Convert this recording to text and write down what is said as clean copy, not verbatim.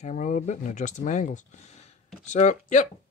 Camera a little bit and adjusted my angles. So, yep.